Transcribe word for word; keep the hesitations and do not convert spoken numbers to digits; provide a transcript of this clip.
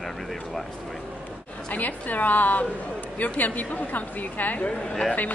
In a really relaxed way. And yet there are European people who come to the U K, Yeah. famous.